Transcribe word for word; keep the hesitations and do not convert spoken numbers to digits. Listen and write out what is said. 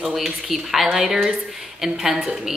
Always keep highlighters and pens with me.